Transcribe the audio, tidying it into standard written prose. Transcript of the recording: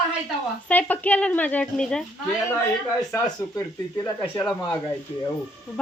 स्वयंपाक केला ना माझ्या वाटणीचा? केला हे काय सासू करते, तिला कशाला मागायचे हो.